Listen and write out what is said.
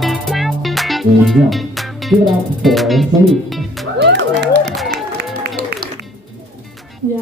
Yeah. Give it up for Monique.